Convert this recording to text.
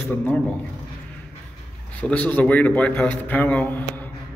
Than normal. So this is a way to bypass the panel.